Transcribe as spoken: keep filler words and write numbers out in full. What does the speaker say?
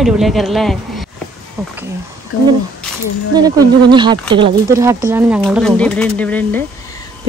അടിപൊളിയാക്കാറല്ലേ? Okay, ഇങ്ങനെ കുഞ്ഞു കുഞ്ഞു ഹട്ടുകൾ. അതിലത്തെ ഒരു ഹട്ടിലാണ് ഞങ്ങളുടെ റൂം. ഇവിടെ ഉണ്ട്, ഇവിടെ ഉണ്ട്.